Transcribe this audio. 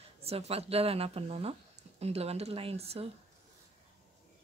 So ஃபர்தராக என்ன பண்ணோன்னா, இதில் வந்து லைன்ஸு.